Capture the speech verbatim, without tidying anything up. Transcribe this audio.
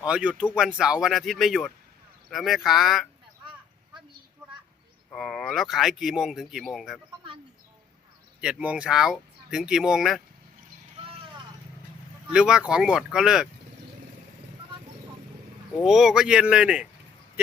อ๋อหยุดทุกวันเสาร์วันอาทิตย์ไม่หยุด แล้วแม่ค้า แบบว่าถ้ามีธุระ อ๋อแล้วขายกี่โมงถึงกี่โมงครับ ก็ประมาณหนึ่งโมงค่ะ เจ็ดโมงเช้าถึงกี่โมงนะ ก็ หรือว่าของหมดก็เลิก ประมาณทุ่มสองทุ่มค่ะ โอ้ก็เย็นเลยนี่